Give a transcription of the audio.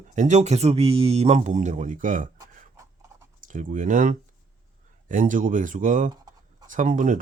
n제곱 계수비만 보면 되는 거니까 결국에는 n제곱의 계수가 3분의.